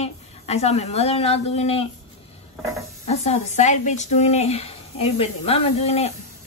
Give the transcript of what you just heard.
it. I saw my mother-in-law doing it. I saw the side bitch doing it. Everybody's mama doing it.